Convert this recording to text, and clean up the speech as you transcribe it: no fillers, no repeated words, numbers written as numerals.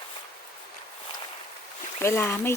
เวลาไม่